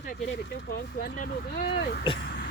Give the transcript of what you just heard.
ก็จะได้เป็นเจ้าของสวนแล้วลูกเอ้ย